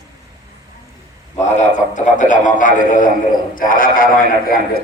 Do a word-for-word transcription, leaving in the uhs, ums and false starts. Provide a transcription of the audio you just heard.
బాగా కొత్త కొత్తగా మొఖాలు ఈరోజు అందరూ చాలా కాలం అయినట్టుగా అనిపిస్తుంది.